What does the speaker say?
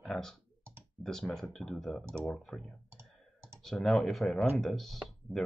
ask this method to do the work for you. So now if I run this, there